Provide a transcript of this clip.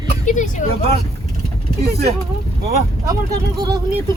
কি হইছে বাবা? কি হইছে বাবা? আমার গানের গলা শুনিয়ে তুমি।